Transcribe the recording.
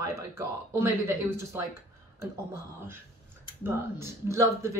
I got. Or maybe that it was just like an homage. But loved the